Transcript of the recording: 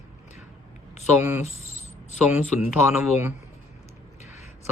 ทรงสุนทรวงศ์